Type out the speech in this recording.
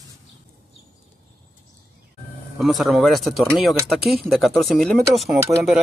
Vamos a remover este tornillo que está aquí de 14 milímetros. Como pueden ver,